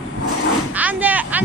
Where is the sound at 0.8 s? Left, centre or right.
Centre.